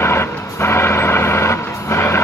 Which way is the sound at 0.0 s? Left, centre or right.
Left.